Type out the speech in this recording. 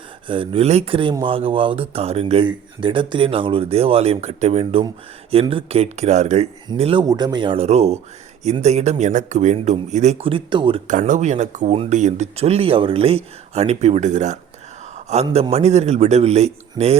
விலைக்கிரயமாகவாவது தாருங்கள், இந்த இடத்திலே நாங்கள் ஒரு தேவாலயம் கட்ட வேண்டும் என்று கேட்கிறார்கள். நில உடைமையாளரோ, இந்த இடம் எனக்கு வேண்டும், இதை குறித்த ஒரு கனவு எனக்கு உண்டு என்று சொல்லி அவர்களை அனுப்பிவிடுகிறார். அந்த மனிதர்கள் விடவில்லை.